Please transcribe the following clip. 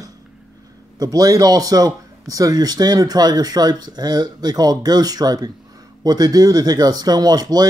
The blade also, instead of your standard tiger stripes, they call it ghost striping. What they do, they take a stonewash blade.